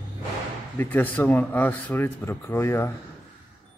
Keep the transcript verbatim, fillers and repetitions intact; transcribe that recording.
Because someone asked for it, Brookroya.